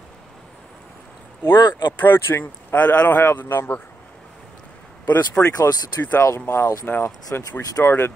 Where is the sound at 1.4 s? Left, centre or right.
Left.